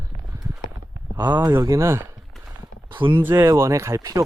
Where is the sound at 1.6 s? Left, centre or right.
Right.